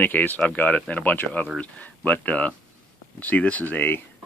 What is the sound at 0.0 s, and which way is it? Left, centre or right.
Speech, left.